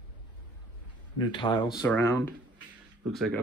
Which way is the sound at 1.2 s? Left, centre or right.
Centre.